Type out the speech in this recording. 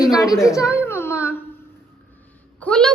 गाडीची चावी मम्मा खोल.